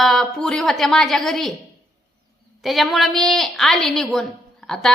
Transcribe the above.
पुरी होत्या माझ्या घरी, त्याच्यामुळं मी आली निघून. आता.